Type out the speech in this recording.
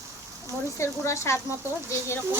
মরিচের গুঁড়া স্বাদ মতো, যে যেরকম।